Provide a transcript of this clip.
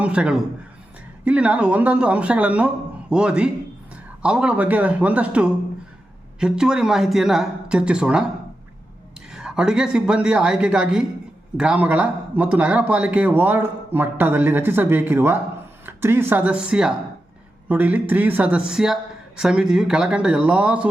ಅಂಶಗಳು. ಇಲ್ಲಿ ನಾನು ಒಂದೊಂದು ಅಂಶಗಳನ್ನು ಓದಿ ಅವುಗಳ ಬಗ್ಗೆ ಒಂದಷ್ಟು ಹೆಚ್ಚುವರಿ ಮಾಹಿತಿಯನ್ನು ಚರ್ಚಿಸೋಣ. ಅಡುಗೆ ಸಿಬ್ಬಂದಿಯ ಆಯ್ಕೆಗಾಗಿ ಗ್ರಾಮಗಳ ಮತ್ತು ನಗರ ಪಾಲಿಕೆಯ ವಾರ್ಡ್ ಮಟ್ಟದಲ್ಲಿ ರಚಿಸಬೇಕಿರುವ ತ್ರಿಸದಸ್ಯ, ನೋಡಿ ಇಲ್ಲಿ, ತ್ರಿಸದಸ್ಯ ಸಮಿತಿಯು ಕೆಳಕಂಡ ಎಲ್ಲ.